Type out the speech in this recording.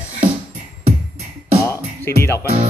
Đó, CD đọc á.